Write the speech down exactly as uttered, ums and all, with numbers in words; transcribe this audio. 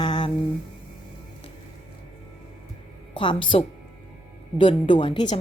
าร ความสุข ด่วนๆที่จะ